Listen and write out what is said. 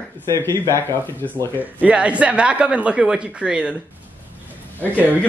Sam, can you back up and just look at? Yeah, just back up and look at what you created. Okay, we can.